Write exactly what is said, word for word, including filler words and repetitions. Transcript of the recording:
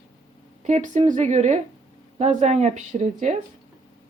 Tepsimize göre lazanya pişireceğiz.